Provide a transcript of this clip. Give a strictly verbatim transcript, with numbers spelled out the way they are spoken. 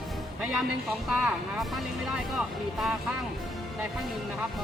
พยายามเล็งสองตานะครับ ถ้าเล็งไม่ได้ก็หลีตาข้างใดข้างหนึ่งนะครับ